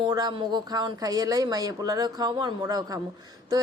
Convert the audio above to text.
মোরা মোগো খাওন খাইয়ে লাই, মাইয়ে পোলারও খাওয়াবো আর মোরাও খামো। তো।